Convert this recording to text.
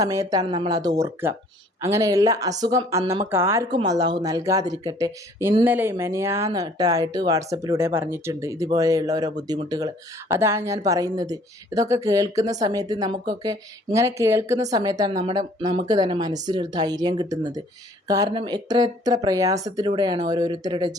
സമയത്താണ് നമ്മളത് ഓർക്കുക. അങ്ങനെയുള്ള അസുഖം നമുക്കാർക്കും അള്ളാഹു നൽകാതിരിക്കട്ടെ. ഇന്നലെ മെനിയാന്നിട്ടായിട്ട് വാട്സപ്പിലൂടെ പറഞ്ഞിട്ടുണ്ട് ഇതുപോലെയുള്ള ഓരോ ബുദ്ധിമുട്ടുകൾ. അതാണ് ഞാൻ പറയുന്നത്. ഇതൊക്കെ കേൾക്കുന്ന സമയത്ത് നമുക്കൊക്കെ ഇങ്ങനെ കേൾക്കുന്ന സമയത്താണ് നമുക്ക് തന്നെ മനസ്സിനൊരു ധൈര്യം കിട്ടുന്നത്. കാരണം എത്ര എത്ര പ്രയാസത്തിലൂടെയാണ് ഓരോരുത്തരുടെ.